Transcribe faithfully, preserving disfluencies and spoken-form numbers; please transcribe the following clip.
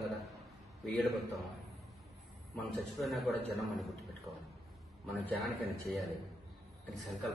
కదా, వెయ్యేళ్ళు బతుకుతామా? మనం చచ్చిపోయినా కూడా జనం మనం గుర్తుపెట్టుకోవాలి, మనం జనానికైనా చేయాలి అని సంకల్పం.